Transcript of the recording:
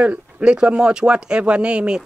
little much, whatever name it.